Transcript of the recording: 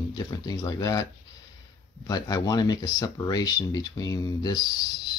Different things like that. But I want to make a separation between this.